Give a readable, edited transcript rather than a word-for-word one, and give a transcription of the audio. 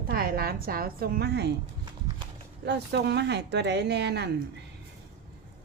ถ่ายหลานสาวส่งมาให้ เราส่งมาให้ตัวใดแน่นั่น